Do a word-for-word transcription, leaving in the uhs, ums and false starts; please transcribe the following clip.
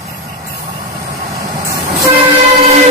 (no speech)